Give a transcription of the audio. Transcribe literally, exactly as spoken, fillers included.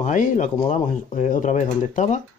Ahí, lo acomodamos eh, otra vez donde estaba.